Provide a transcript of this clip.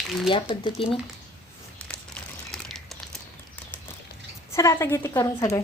या पद्धतीने. चला, आता घेते करून सगळे.